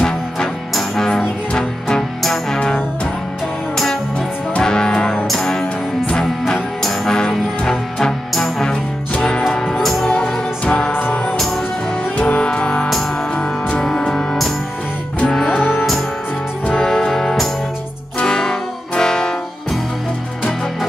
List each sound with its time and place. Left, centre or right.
0.0 s music: centre
3.7 s music: centre
9.7 s music: centre
10.0 s music: centre
10.9 s music: left
12.4 s music: left
16.6 s music: centre